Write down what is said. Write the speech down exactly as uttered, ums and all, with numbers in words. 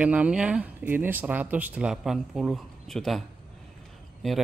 enamnya ini seratus delapan puluh juta. Ini.